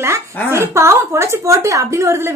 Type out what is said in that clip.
சரி பாவம் பொழைச்சு போட்டு அப்படின்னு ஒரு இதுல.